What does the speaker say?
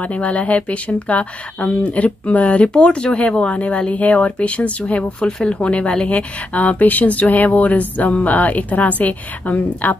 आने वाला है, पेशेंट का रिपोर्ट जो है वो आने वाली है और पेशेंट्स जो है वो फुलफिल होने वाले हैं। पेशेंट्स जो हैं वो एक तरह से आप।